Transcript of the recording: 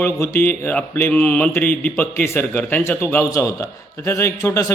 ओळख होती आपले मंत्री दीपक केसरकर, त्यांच्या तो गावचा होता. तर त्याचा एक छोटासा.